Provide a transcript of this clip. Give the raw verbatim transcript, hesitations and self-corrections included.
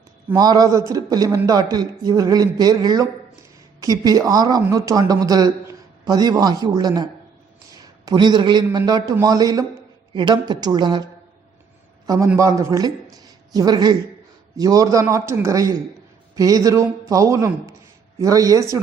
மாறாத திருப்பலி மன்றாட்டில் இவர்களின் பெயர்களும் கிபி ஆறாம் நூற்றாண்டு முதல் பதிவாகி உள்ளன. புனிதர்களின் மன்றாட்டு மாலையிலும் இடம் பெற்றுள்ளனர். அன்பார்ந்தவர்களே, இவர்கள் யோர்தான் ஆற்றங்கரையில் பேதுருவும் பவுலும் இறை இயேசு.